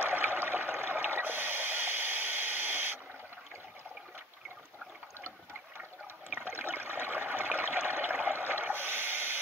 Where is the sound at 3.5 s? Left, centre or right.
Right.